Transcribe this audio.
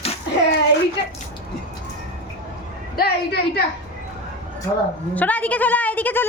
হ্যাঁ, এইটা দে, এইটা এইটা। শোনা, এদিকে চলে আয়, এদিকে চলে।